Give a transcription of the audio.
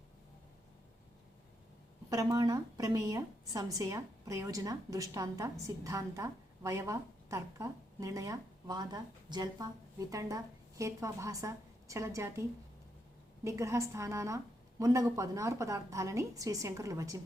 ప్రమాణ, ప్రమేయ, సంశయ, ప్రయోజన, దృష్టాంత, సిద్ధాంత, వయవ, తర్క, నిర్ణయ, వాద, జల్ప, వితండ, హేత్వాభాస, చలజాతి, నిగ్రహస్థానాన మున్నగు 16 పదార్థాలని శ్రీశంకరులు.